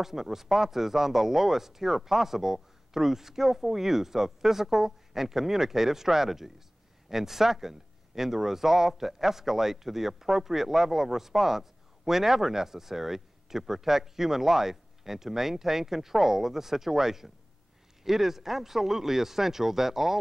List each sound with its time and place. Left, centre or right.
0.0 s speech: centre